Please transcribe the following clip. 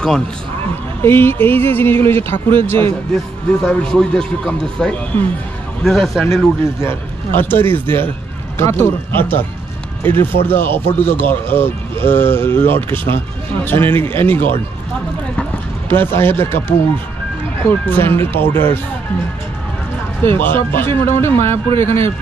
Cons. এই যে জিনিসগুলো, এই যে ঠাকুরের যে This I will show you, just to come this side. This is sandalwood is there. Attar is there. Attar. Attar. It is for the offer to the God, Lord Krishna and any god. Plus I have the kapoor, Kapoor, sandal powders. সব কিছুই মোটামুটি মায়াপুরের এখানে।